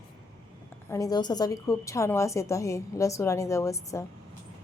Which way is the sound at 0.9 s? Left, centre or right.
Centre.